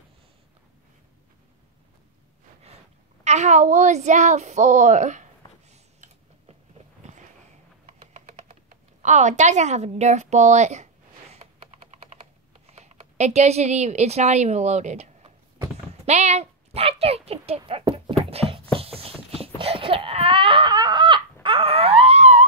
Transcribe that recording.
Ow, what was that for? Oh, it doesn't have a Nerf bullet. It doesn't even, it's not even loaded. Man.